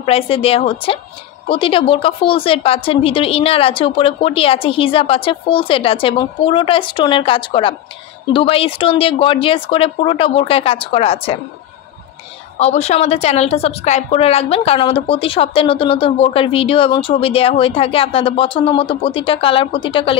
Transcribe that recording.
প্রাইসে দেওয়া হচ্ছে। প্রতিটা বোরকা ফুল সেট পাচ্ছেন, ভিতরে ইনার আছে, উপরে কোটি আছে, হিজাব আছে, ফুল সেট আছে এবং পুরোটা স্টোনের কাজ করা, দুবাই স্টোন দিয়ে গর্জিয়াস করে পুরোটা বোরকায় কাজ করা আছে। অবশ্যই আমাদের চ্যানেলটা সাবস্ক্রাইব করে রাখবেন, কারণ আমাদের প্রতি সপ্তাহে নতুন নতুন বোরকার ভিডিও এবং ছবি দেওয়া হয়ে থাকে। আপনাদের পছন্দ মতো প্রতিটা কালার, প্রতিটা।